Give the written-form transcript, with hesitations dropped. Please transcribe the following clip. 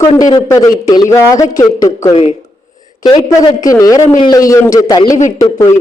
கொண்டிருப்பதை தெளிவாக கேட்டுக்கொள். கேட்பதற்கு நேரமில்லை என்று தள்ளிவிட்டு போய்.